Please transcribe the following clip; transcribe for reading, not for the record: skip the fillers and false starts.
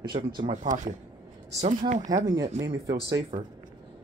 and shoved it into my pocket. Somehow having it made me feel safer.